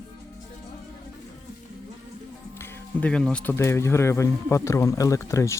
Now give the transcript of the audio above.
99 гривень патрон електричний.